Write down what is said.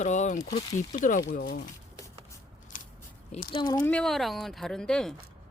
그렇게 이쁘더라고요. 입장은 홍매화랑은 다른데.